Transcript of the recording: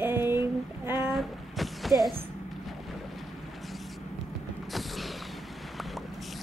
Aim at this.